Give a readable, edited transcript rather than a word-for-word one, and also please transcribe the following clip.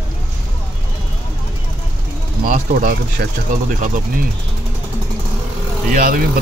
Mask तो हटा कर शक्ल तो दिखा दो अपनी। ये आदमी।